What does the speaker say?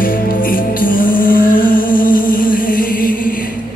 Ito'y.